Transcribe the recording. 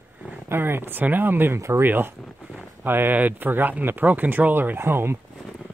Alright, so now I'm leaving for real. I had forgotten the Pro Controller at home.